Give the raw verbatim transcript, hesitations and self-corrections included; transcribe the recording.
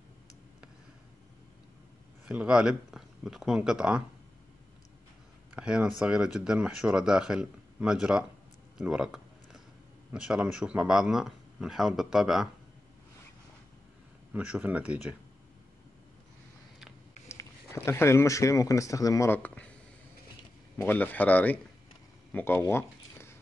في الغالب بتكون قطعة أحيانا صغيرة جدا محشورة داخل مجرى الورق. إن شاء الله بنشوف مع بعضنا، بنحاول بالطابعة ونشوف النتيجة. حتى نحل المشكلة ممكن نستخدم ورق مغلف حراري مقوى.